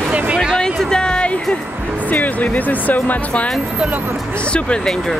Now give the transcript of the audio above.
We're going to die. Seriously, this is so much fun. Super dangerous.